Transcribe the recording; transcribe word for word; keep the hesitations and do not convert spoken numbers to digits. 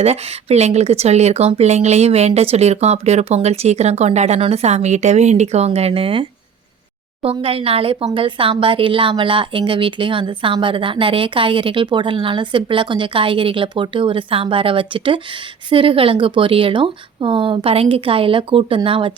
பிள்ளைங்களுக்கு சொல்லியிருக்கோம். பிள்ளைங்களையும் வேண்ட சொல்லியிருக்கோம். அப்படி ஒரு பொங்கல் சீக்கிரம் கொண்டாடணும்னு சாமிகிட்ட வேண்டிக்கோங்கன்னு. பொங்கல் நாளே பொங்கல் சாம்பார் இல்லாமலா? எங்கள் வீட்லேயும் அந்த சாம்பார் தான். நிறைய காய்கறிகள் போடலைனாலும் சிம்பிளாக கொஞ்சம் காய்கறிகளை போட்டு ஒரு சாம்பாரை வச்சுட்டு சிறுகிழங்கு பொரியலும் பரங்கிக்காயில் கூட்டும் தான் வச்சு.